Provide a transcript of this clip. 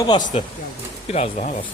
Bastı. Biraz daha bastı.